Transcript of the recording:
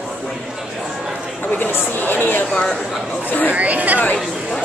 Are we going to see any of our... Oh, sorry. Sorry.